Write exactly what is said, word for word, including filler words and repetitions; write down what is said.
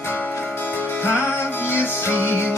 Have you seen?